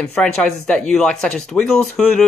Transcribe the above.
And franchises that you like, such as Wiggles, Hoodoo,